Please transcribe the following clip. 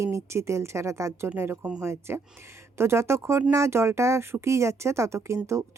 নিচ্ছি তেল ছাড়া, তার জন্য এরকম হয়েছে। তো যতক্ষণ না জলটা শুকিয়ে যাচ্ছে তত কিন্তু।